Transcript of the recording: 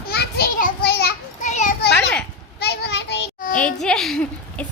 পারবে? এই যে।